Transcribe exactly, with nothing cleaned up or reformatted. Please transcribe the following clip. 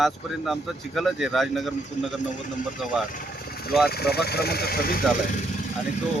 आजपर्यंत आमचा चिखलच आहे. राजनगर मुकुंदनगर नव्वद नंबरचा वार्ड जो आज प्रभाग क्रमांक सव्वीस झाला आहे आणि तो.